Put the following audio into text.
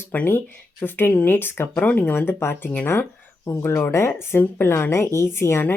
பண்ணி 15 மினிட்ஸ்க்கு அப்புறம் நீங்கள் வந்து பார்த்தீங்கன்னா உங்களோட சிம்பிளான ஈஸியான.